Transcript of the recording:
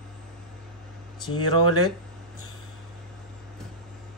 Zero ulit.